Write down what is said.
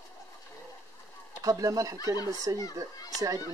قبل منح الكلمة للسيد سعيد.